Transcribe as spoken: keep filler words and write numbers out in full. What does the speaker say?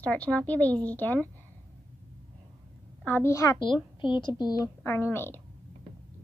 Start to not be lazy again. I'll be happy for you to be our new maid.